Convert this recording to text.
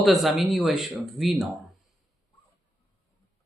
Wodę zamieniłeś w wino.